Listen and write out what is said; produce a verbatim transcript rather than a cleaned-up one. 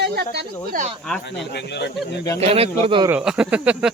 ಕನಕಪುರದವರು.